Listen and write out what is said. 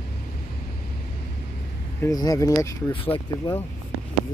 It doesn't have any extra reflective, well,